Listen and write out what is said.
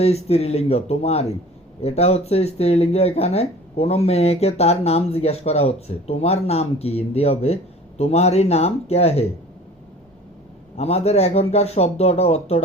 স্ত্রীলিঙ্গ, তোমারই, এটা হচ্ছে স্ত্রীলিঙ্গ। এখানে কোনো মেয়েকে তার নাম জিজ্ঞেস করা হচ্ছে, তোমার নাম কি, হিন্দি হবে তোমারই নাম ক্যা হে। আমাদের এখনকার শব্দটা অর্থটা।